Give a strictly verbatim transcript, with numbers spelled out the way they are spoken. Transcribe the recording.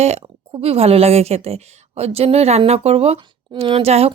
খুবই ভালো লাগে খেতে, ওর জন্যই রান্না করব। যাই হোক।